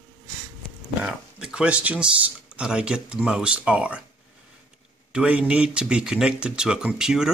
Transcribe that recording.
Now, the questions that I get the most are: do I need to be connected to a computer?